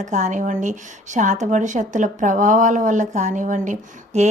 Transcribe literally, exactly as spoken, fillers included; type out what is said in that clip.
కానివ్వండి, శాతబడి శక్తుల ప్రభావాల వల్ల కానివ్వండి, ఏ.